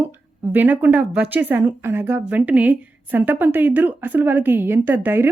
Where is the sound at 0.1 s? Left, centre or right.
Centre.